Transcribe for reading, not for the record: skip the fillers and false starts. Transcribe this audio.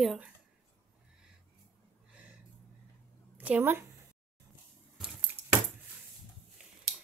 Jerman.